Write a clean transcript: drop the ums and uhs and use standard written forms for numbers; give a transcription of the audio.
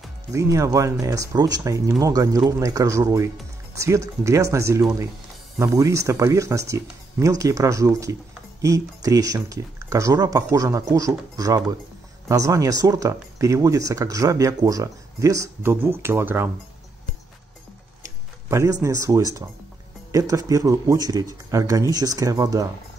Дыни овальные с прочной, немного неровной кожурой. Цвет грязно-зеленый. На бугристой поверхности мелкие прожилки и трещинки. Кожура похожа на кожу жабы. Название сорта переводится как «жабья кожа», вес до 2 кг. Полезные свойства. Это в первую очередь органическая вода.